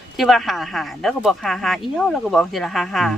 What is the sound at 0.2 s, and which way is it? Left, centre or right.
Speech, centre.